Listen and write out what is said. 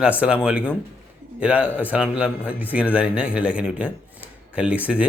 আসসালামু আলাইকুম। এরা সালাম টালাম দিচ্ছে কিনা জানি না, এখানে লেখেনি ওটা, খালি লিখছে যে।